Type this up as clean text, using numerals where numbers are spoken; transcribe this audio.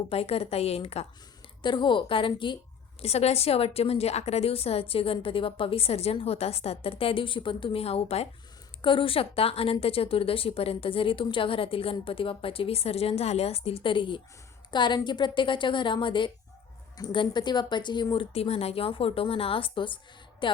उपाय करता येईल का? तर हो, कारण की सगळ्यात शेवटचे म्हणजे 11 दिवसाचे गणपती बाप्पा विसर्जन होत असतात, तर त्या दिवशी पण तुम्ही हा उपाय करू शकता अनंत चतुर्दशीपर्यंत, जरी तुमच्या घरातील गणपती बाप्पाचे विसर्जन झाले असतील तरीही. कारण की प्रत्येकाच्या घरामध्ये गणपती बाप्पाची ही मूर्ती म्हणा किंवा फोटो म्हणा असतोच. त्या.